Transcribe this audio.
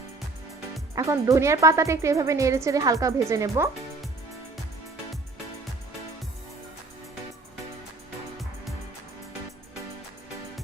এখন ধনিয়ার পাতাটা একটু এভাবে নেড়ে চেড়ে হালকা ভেজে নেব।